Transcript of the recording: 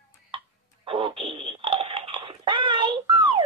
Cookie. Bye.